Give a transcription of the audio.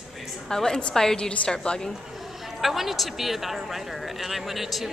What inspired you to start blogging? I wanted to be a better writer, and I wanted to